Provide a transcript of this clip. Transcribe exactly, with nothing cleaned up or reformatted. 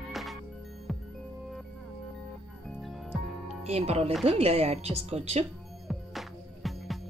ఏం పర్వాలేదు, ఇలా యాడ్ చేసుకోవచ్చు.